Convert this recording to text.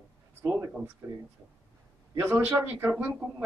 слоником з крильцем. Я залишав їй краплинку.